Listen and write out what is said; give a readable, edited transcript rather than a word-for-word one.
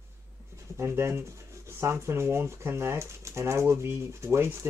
And then something won't connect and I will be wasting.